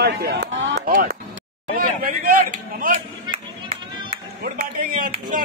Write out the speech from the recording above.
Very good. Come on. Good batting यार.